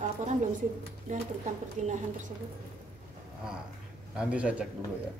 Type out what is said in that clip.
Laporan belum sih dan tentang perzinahan tersebut? Nanti saya cek dulu ya.